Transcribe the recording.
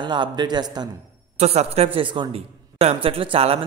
Update చేస్తాను. So subscribe చేసుకోండి. ఎంసెట్లో చాలామంది.